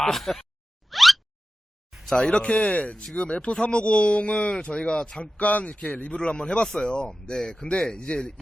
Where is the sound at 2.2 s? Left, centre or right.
Centre.